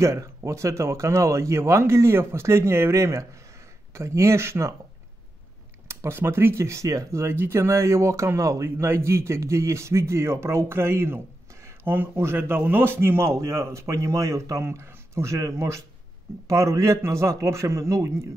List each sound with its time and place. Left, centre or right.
0.0 s speech: right
5.9 s speech: right
11.8 s a man's voice: right